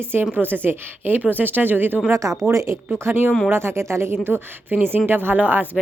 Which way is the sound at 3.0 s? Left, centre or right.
Right.